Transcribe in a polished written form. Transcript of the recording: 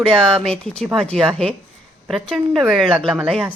उड्या मेथीची भाजी आहे. प्रचंड वेळ लागला मला ह्या.